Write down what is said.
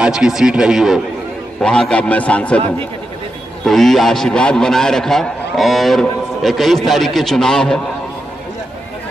आज की सीट रही हो, वहां का मैं सांसद हूं। तो ये आशीर्वाद बनाए रखा और 21 तारीख के चुनाव है।